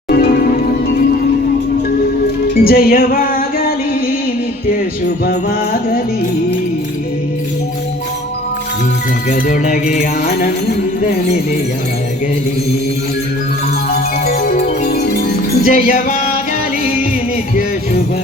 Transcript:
ಜಯವಾಗಲಿ, ನಿತ್ಯ ಶುಭವಾಗಲಿ, ಈ ಜಗದೊಳಗೆ ಆನಂದ ನೆಲೆಯಾಗಲಿ. ಜಯವಾಗಲಿ, ನಿತ್ಯ ಶುಭ.